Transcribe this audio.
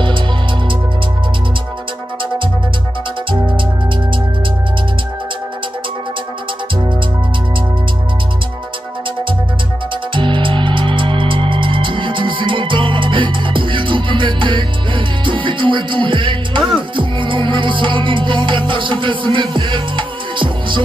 Tu jetu si Montana, hey, tu jetu për me dek, hey, tu fitu e tu hek, tu mundu me mos nuk bon ka tash e me vjet. Shoku.